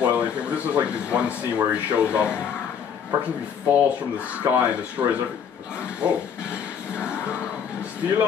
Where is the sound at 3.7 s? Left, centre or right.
Right.